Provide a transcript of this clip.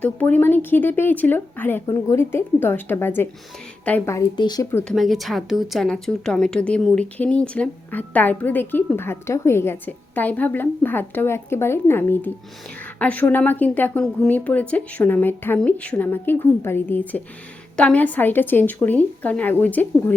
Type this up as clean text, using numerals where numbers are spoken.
পরিমাণে খিদে পেয়েছিল, আর এখন ঘড়িতে 10টা বাজে। তাই বাড়িতে এসে প্রথমে আগে ছাতু, চানাচুর, টমেটো দিয়ে মুড়ি খেয়ে নিয়েছিলাম, আর তারপরে দেখি ভাতটা হয়ে গেছে। তাই ভাবলাম ভাতটাও একেবারে নামিয়ে দিই। আর সোনামা কিন্তু এখন ঘুমিয়ে পড়েছে, সোনামায়ের ঠাম্মি সোনামাকে ঘুম পাড়িয়ে দিয়েছে। তো আমি আর শাড়িটা চেঞ্জ করিনি, কারণ ওই যে ঘড়ি।